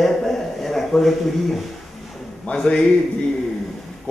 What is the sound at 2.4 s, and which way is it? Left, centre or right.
Speech, left.